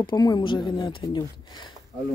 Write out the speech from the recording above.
По-моему, уже не отойдет.